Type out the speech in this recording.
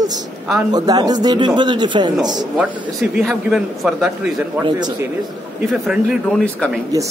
Or that is they doing for the defense? No. What, see, we have given for that reason, what we have seen is, if a friendly drone is coming,